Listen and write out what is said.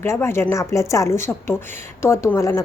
सगळ्या भाज्यांना आपल्या चालू शकतो, तो तुम्हाला.